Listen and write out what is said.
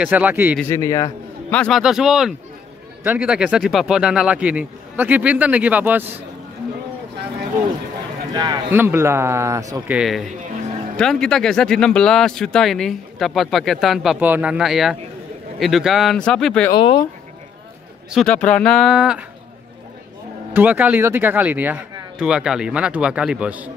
Geser lagi di sini ya. Mas, matur suwun. Dan kita geser di babon anak lagi nih. Lagi pinten nih, Pak Bos? 16. Oke. Dan kita geser di 16 juta ini dapat paketan babon anak ya. Indukan sapi BO sudah beranak dua kali atau tiga kali ini ya? Dua kali. Mana dua kali, Bos?